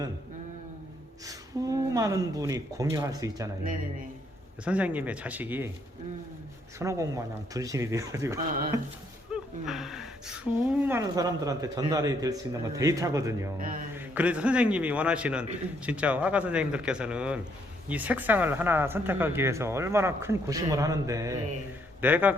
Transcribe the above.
수많은 분이 공유할 수 있잖아요. 네네네. 선생님의 자식이 손오공 마냥 분신이 되어가지고 수많은 사람들한테 전달이 될 수 있는 건 데이터거든요. 아, 네. 그래서 선생님이 원하시는 진짜 화가 선생님들께서는 이 색상을 하나 선택하기 위해서 얼마나 큰 고심을 하는데 내가.